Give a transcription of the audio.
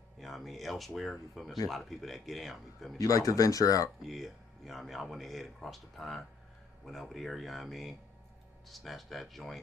You know what I mean? Elsewhere, you feel me? There's a lot of people that get down, you feel me? You like to venture out. Yeah. You know what I mean? I went ahead and crossed the pond, went over there, you know what I mean? Snatched that joint.